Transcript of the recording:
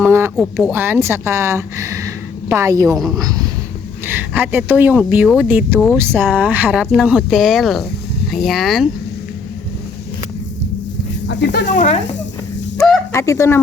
Mga upuan saka payong. At ito yung view dito sa harap ng hotel. Ayan. At ito naman. At ito naman.